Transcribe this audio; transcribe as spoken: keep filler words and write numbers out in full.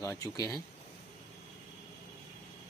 लगा चुके हैं।